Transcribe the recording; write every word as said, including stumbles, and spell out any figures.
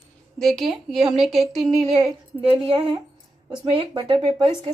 देखिए ये हमने केक टिन ले, ले लिया है, उसमें एक बटर पेपर इसके।